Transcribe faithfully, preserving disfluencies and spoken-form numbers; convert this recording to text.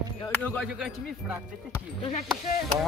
Eu, eu gosto de jogar time fraco, detetive. Eu já quis.